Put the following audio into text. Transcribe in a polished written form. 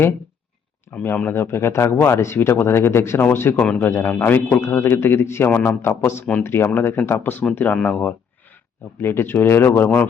আমি আপনাদের অপেক্ষায় থাকবো। আর রেসিপিটা কোথা থেকে দেখছেন অবশ্যই কমেন্ট করে জানান। আমি কলকাতা থেকে দেখছি, আমার নাম তাপস মন্ত্রী। আপনারা দেখছেন তাপস মন্ত্রী রান্নাঘর। প্লেটে চলে এলো গরম গরম।